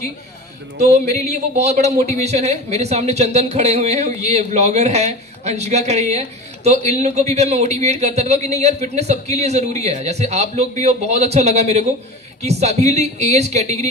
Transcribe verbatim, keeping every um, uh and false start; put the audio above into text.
तो मेरे लिए वो बहुत बड़ा मोटिवेशन है। मेरे सामने चंदन खड़े हुए हैं, ये व्लॉगर है, अंशिका खड़ी है, तो इन लोगों को भी मैं मोटिवेट करता रहता हूँ कि नहीं यार, फिटनेस सबके लिए ज़रूरी है। जैसे आप लोग भी हो, बहुत अच्छा लगा मेरे को कि सभी एज कैटेगरी।